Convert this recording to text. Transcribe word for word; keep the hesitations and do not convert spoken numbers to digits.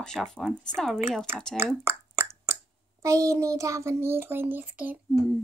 Wash off one. It's not a real tattoo. But you need to have a needle in your skin. Mm.